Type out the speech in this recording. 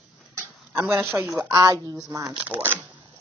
I'm going to show you what I use mine for.